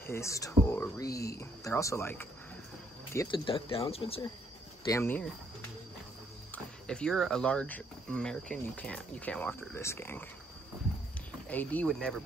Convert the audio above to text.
History. They're also like, do you have to duck down, Spencer? Damn near. If you're a large American, you can't walk through this, gang. AD would never.